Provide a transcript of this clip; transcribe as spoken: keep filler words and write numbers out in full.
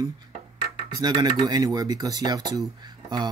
It's not gonna go anywhere because you have to um,